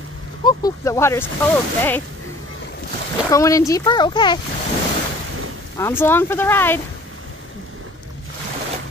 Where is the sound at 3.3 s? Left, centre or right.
Centre.